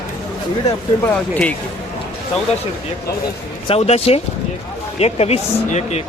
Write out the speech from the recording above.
इकडे पिंपळगावचे. ठीक आहे. 1400 1. 1401 का 20? एक एक.